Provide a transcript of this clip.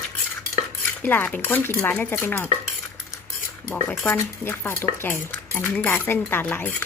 พี่หลาเป็นคนกินหวานนะจ๊ะพี่น้อง บอกไว้ก่อนอย่าฝ่าตกใจ อันนี้หลาเส้นตาลไหลาย